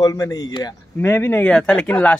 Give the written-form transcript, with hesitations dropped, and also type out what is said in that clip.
में नहीं गया। मैं भी नहीं गया था, लेकिन लास्ट।